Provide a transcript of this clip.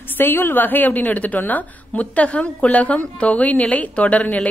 செய்யுள் வகை அப்படின்னு எடுத்துட்டோம்னா முத்தகம், குலகம், தொகைநிலை, தொடர்நிலை.